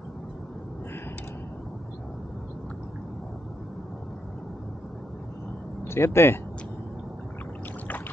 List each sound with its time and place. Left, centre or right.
5.9 s speech: left